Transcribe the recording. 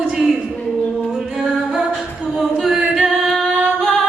Вона повидала.